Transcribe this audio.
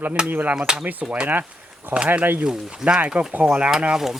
เราไม่มีเวลามาทำให้สวยนะ ขอให้ได้อยู่ได้ก็พอแล้วนะครับผม